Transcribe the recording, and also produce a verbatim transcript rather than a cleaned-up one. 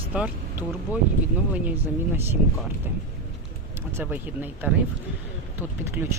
Старт, турбо і відновлення і заміна сім-карти. Оце вигідний тариф. Тут підключено.